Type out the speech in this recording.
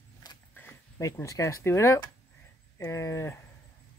Maintenance guys threw it out.